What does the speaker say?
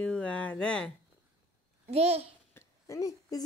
U R རེད། རེད། ཨ་ནི།